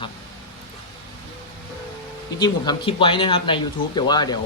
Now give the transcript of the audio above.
ครับ จริงๆผมทำคลิปไว้นะครับใน YouTube แต่ว่าเดี๋ยว